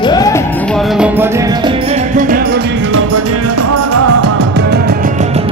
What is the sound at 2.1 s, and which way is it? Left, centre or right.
Music, right.